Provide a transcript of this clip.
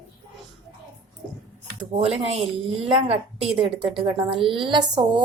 ഇതുപോലെ ഞാൻ എല്ലാം കട്ട് ചെയ്തെടുത്തിട്ട് കേട്ടോ, നല്ല.